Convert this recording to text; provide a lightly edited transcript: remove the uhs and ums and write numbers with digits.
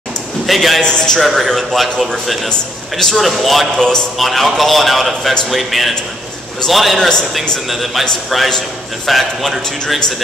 Hey guys, it's Trevor here with Black Clover Fitness. I just wrote a blog post on alcohol and how it affects weight management. There's a lot of interesting things in there that might surprise you. In fact, 1 or 2 drinks a day.